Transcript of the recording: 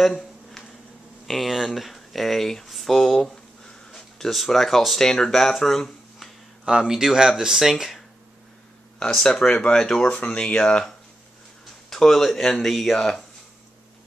And a full, just what I call standard bathroom. You do have the sink separated by a door from the toilet and the